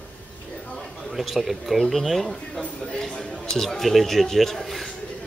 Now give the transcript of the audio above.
Looks like a golden ale. This is Village Idiot.